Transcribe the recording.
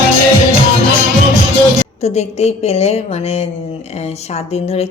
তো দেখতেই পেলে মানে 7 দিন ধরে।